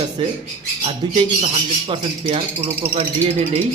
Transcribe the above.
আছে। আর দুইটাই কিন্তু 100% পেয়ার, কোনো প্রকার ডিএনএ নেই।